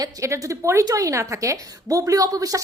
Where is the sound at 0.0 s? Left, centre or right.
Right.